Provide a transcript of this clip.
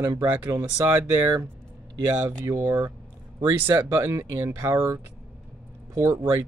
And bracket on the side there. You have your reset button and power port right